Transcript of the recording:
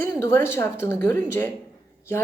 Duvara çarptığını görünce.